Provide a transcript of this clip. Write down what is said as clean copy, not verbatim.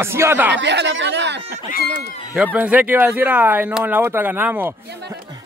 Yo pensé que iba a decir, ay, no, en la otra ganamos.